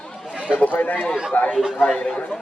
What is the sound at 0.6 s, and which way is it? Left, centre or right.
Speech, left.